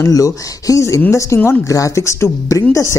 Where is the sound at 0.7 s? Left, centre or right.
Left.